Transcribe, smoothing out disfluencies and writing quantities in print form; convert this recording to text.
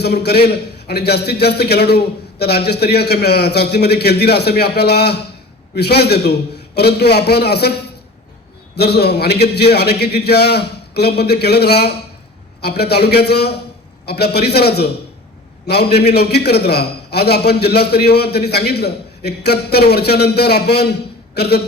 समोर करेल आणि जास्तीत जास्त खेळाडू त्या राज्यस्तरीय चाचणीमध्ये खेळतील असं मी आपल्याला विश्वास देतो. परंतु आपण असंच जर अनिकेतजीच्या क्लबमध्ये खेळत राहा, आपल्या तालुक्याचं, आपल्या परिसराचं नाव नेहमी लौकिक करत राहा. आज आपण जिल्हास्तरीय, त्यांनी सांगितलं, 71 वर्षानंतर आपण कर्जत.